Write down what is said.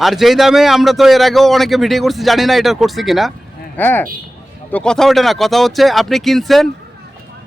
আর যেই দামে আমরা তো এর আগেও অনেকে ভিডিও করছি, জানি না এটা করছি কিনা। হ্যাঁ, তো কথা ওটা না, কথা হচ্ছে আপনি কিনছেন।